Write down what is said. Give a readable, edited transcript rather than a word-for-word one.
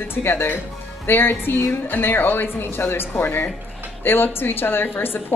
Together. They are a team and they are always in each other's corner. They look to each other for support.